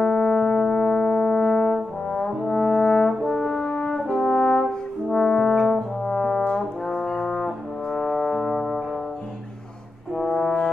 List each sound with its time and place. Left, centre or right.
0.0 s music: left
2.1 s brass instrument: centre
3.6 s french horn: left
4.3 s brass instrument: left
10.1 s brass instrument: centre